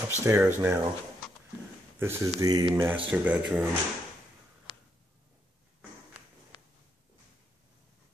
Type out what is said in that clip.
Upstairs now. This is the master bedroom.